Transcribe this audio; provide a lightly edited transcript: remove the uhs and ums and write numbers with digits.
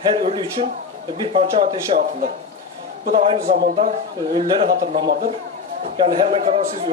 Her ölü için bir parça ateşe atılır. Bu da aynı zamanda ölüleri hatırlamadır. Yani her ne kadar siz